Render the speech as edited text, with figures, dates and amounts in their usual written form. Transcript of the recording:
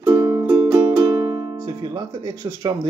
So if you like that extra strum